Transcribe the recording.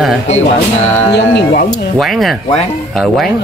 Kêu bằng giống như quán. Quán ha. Quán. Quán.